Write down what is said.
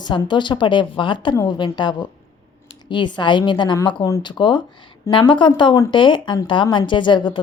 సంతోషపడే వార్త నువ్వు వింటావు. ఈ సాయి మీద నమ్మకం ఉంచుకో. నమ్మకంతో ఉంటే అంతా మంచే జరుగుతుంది.